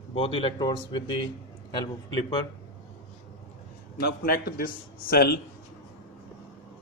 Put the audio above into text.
Both the electrodes with the help of clipper. Now connect this cell.